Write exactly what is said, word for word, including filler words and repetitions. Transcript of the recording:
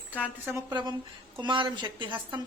కాంతి సమప్రభం కుమారం శక్తిహస్తం.